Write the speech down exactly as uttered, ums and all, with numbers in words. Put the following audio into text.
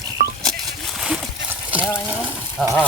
Oo.